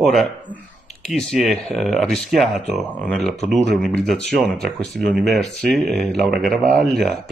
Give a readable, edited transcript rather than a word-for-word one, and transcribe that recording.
Ora, chi si è arrischiato nel produrre un'ibridazione tra questi due universi è Laura Garavaglia,